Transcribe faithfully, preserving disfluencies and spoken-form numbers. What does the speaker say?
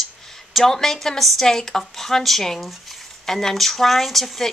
Don't make the mistake of punching and then trying to fit.